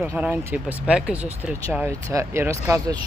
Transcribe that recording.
Гарантії безпеки зустрічаються і розказують,